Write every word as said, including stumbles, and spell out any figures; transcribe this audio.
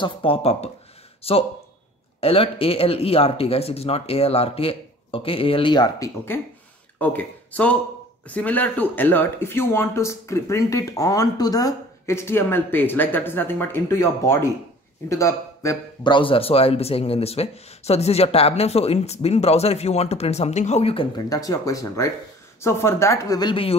Of pop-up. So alert, A L E R T, guys, it is not A L R T, okay, A L E R T, okay. Okay, so similar to alert, if you want to print it onto the H T M L page, like that is nothing but into your body, into the web browser. So I will be saying in this way. So this is your tab name. So in, in browser, if you want to print something, how you can print? That's your question, right? So for that we will be